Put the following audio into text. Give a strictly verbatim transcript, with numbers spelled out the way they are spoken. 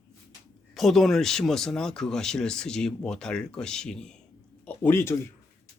포도원을 심었으나 그 과실을 쓰지 못할 것이니. 어, 우리 저기.